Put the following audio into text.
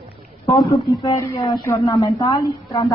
Pomi fructiferi și ornamentali,